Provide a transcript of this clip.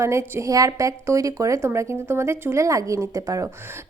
মানে hair pack তৈরি করে তোমরা কিন্তু তোমাদের চুলে লাগিয়ে নিতে পারো।